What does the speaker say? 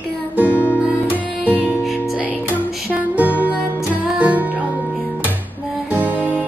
กันไหม ใจของฉันและเธอตรงกันไหม